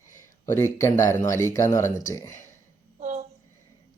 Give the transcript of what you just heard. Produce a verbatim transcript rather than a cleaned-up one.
ഒരു ഇക്ക ഉണ്ടായിരുന്നു, അലീക്ക എന്ന് പറഞ്ഞിട്ട്.